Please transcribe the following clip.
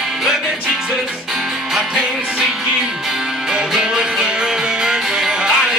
Let me Jesus, I can't see you. Although it's I